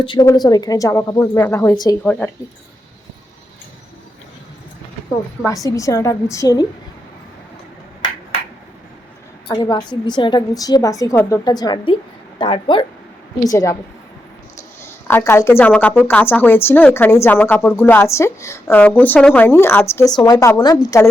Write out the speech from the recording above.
হচ্ছিলো বলে সব এখানে জামা কাপড় মেলা হয়েছে এই ঘরে আর কি। তো বাসি বিছানাটা গুছিয়ে নিই আগে, বাসি বিছানাটা গুছিয়ে বাসি ঘরদোরটা ঝাঁট দিই, তারপর নিচে যাব। আর কালকে জামা কাপড় কাচা হয়েছিল, এখানেই জামা কাপড়গুলো আছে, গোছানো হয়নি, আজকে সময় পাবো না, বিকালে।